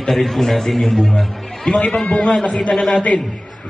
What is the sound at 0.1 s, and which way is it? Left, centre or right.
A man's voice, centre.